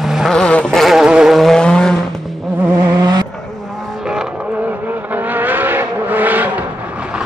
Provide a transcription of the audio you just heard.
(no speech)